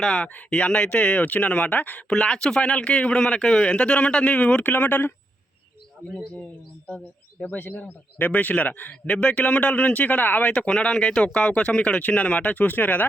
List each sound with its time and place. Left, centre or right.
0.0 s speech: centre
0.3 s speech: left
2.0 s speech: centre
4.7 s speech: left
6.3 s speech: left
7.5 s speech: left
7.8 s speech: left
10.5 s speech: centre; by 13.1 s left